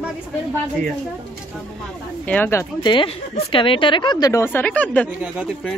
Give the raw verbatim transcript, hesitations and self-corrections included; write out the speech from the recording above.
එයා ගත්තේ ස්කවේටර් එකක්ද ඩෝසර් එකක්ද?